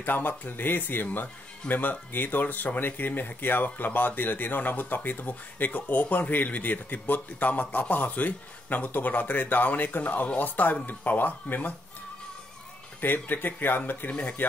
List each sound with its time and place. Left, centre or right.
0.0 s speech: left
13.0 s speech: left